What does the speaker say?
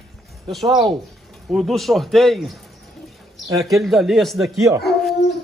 Pessoal, o do sorteio é aquele dali, esse daqui, ó.